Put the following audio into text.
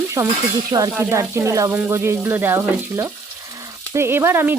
সমস্ত কিছু আর কি, দারচিনি লবঙ্গ যেগুলো দেওয়া হয়েছিল। তো এবার আমি